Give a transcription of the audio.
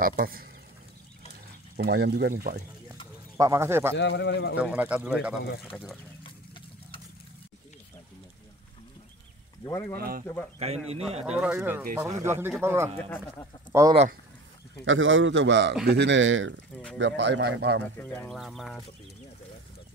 Atas. Lumayan juga nih Pak. Pak, makasih ya Pak. Ya, mari, mari, Pak. Coba naik dulu ke atas. Makasih Pak. Gimana? Coba. Kain ini adalah sebagai Pak Lurah jelasin dikit Pak Lurah. Pak Lurah, kasih tahu dulu coba di sini biar Pak Imam paham. Yang lama.